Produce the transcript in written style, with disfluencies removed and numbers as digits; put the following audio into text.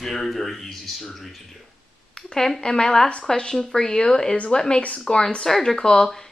Very, very easy surgery to do. Okay, and my last question for you is, what makes Gorrin Surgical